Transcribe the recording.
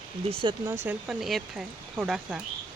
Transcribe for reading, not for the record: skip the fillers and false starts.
दिसत नसेल पण येत आहे थोडासा.